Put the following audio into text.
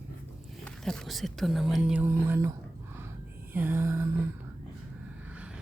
Tapos ito naman yung ano, yan.